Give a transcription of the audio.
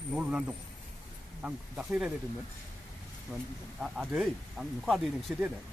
न' लुनानै दङ। आं दाख्लै रायज्लायदोंमोन, आदै, आं नोंखौ आदै नोंसो दे।